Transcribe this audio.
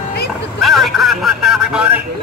Merry Christmas, everybody.